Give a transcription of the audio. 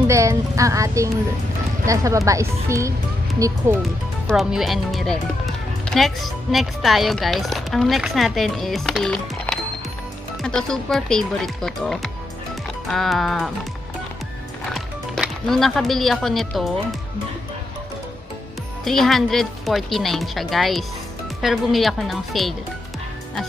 And then, ang ating nasa baba is si Nicole from You and Me rin. Next tayo, guys. Ang next natin is si, ito, super favorite ko to. Nung nakabili ako nito, 349 siya, guys. Pero bumili ako ng sale. Nasa